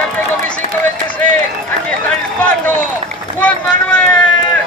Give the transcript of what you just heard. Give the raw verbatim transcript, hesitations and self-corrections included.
Campeón dos mil cinco del T C. Aquí está el Pato, Juan Manuel.